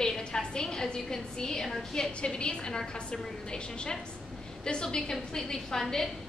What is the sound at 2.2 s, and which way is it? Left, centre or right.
A woman's voice, left.